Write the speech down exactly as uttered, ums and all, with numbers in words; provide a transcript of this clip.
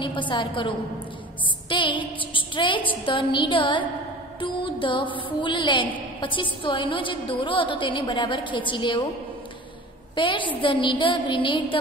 પસાર કરો. Stretch stretch the needle to the full length. પછી સોયનો જે દોરો હતો તેને બરાબર ખેંચી લેવો. Pass the needle beneath the.